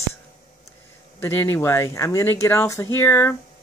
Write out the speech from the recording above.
But anyway, I'm going to get off of here.